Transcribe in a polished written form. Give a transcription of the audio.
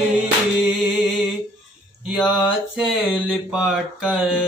याद से लिपट कर।